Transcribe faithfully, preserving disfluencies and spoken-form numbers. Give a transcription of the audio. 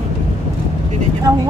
Ang